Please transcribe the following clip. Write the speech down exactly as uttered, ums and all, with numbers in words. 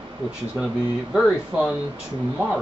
which is gonna be very fun tomorrow.